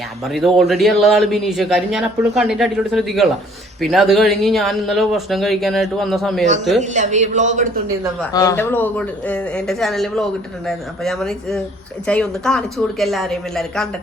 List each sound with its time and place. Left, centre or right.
0.3 s speech: centre
6.9 s a man's voice: right
8.3 s speech: centre